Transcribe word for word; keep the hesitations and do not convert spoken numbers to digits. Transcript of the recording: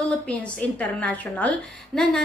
Philippines International na.